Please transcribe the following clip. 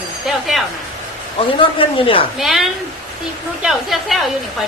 แซวๆน่ะ เอาที่นอนเว้นอยู่เนี่ย แม่นที่ผู้เจ้าแซวๆอยู่นี่ข่อย